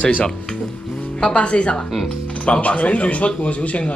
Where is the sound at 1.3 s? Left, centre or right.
Left.